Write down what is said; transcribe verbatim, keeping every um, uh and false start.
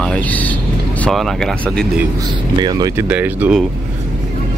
Mas só na graça de Deus. Meia-noite e dez do